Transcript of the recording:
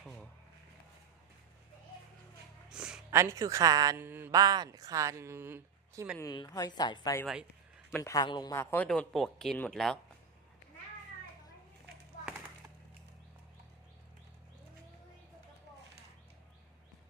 โอ้ อันนี้คือคานบ้านคาน ที่มันห้อยสายไฟไว้ มันพังลงมาเพราะโดนปลวกกินหมดแล้ว